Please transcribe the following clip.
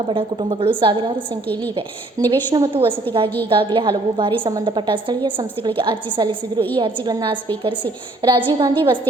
ಬಡ ಕುಟುಂಬಗಳು ಸಾವಿರಾರು ಸಂಖ್ಯೆಯಲ್ಲಿ ಇವೆ. ನಿವೇಶನ ಮತ್ತು ವಸತಿಗಾಗಿ ಈಗಾಗಲೇ ಹಲವು ಬಾರಿ ಸಂಬಂಧಪಟ್ಟ ಸ್ಥಳೀಯ ಸಂಸ್ಥೆಗಳಿಗೆ ಅರ್ಜಿ ಸಲ್ಲಿಸಿದರು. ಈ ಅರ್ಜಿಗಳನ್ನು ಸ್ವೀಕರಿಸಿ ರಾಜೀವ್ ಗಾಂಧಿ ವಸತಿ.